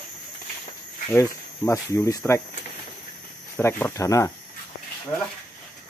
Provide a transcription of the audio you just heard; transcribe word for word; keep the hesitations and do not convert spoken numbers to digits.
Wis, Mas Yuli strike. Strike perdana.